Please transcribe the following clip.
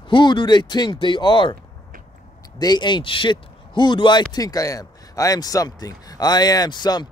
Who do they think they are? They ain't shit. Who do I think I am? I am something. I am something.